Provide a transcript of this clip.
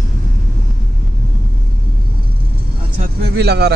छत में भी लगा।